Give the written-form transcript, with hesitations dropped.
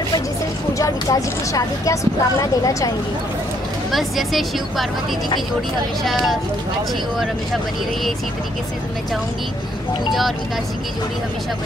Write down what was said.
पर जिसे पूजा और विकास जी की शादी, क्या शुभकामना देना चाहेंगे? बस जैसे शिव पार्वती जी की जोड़ी हमेशा अच्छी हो और हमेशा बनी रही है, इसी तरीके से मैं चाहूँगी पूजा और विकास जी की जोड़ी हमेशा।